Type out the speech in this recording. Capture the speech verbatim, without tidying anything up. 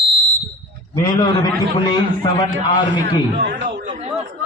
மேலும் ஒரு வெற்றி புள்ளி செவன் ஆர்மிக்கு.